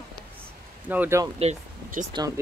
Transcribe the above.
No, don't. Just don't do.